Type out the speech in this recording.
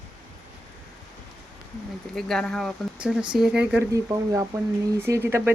म्हणजे लय गार हवा पण. चला, सिये काय करते पाहूया आपण. सियेची तब्येत.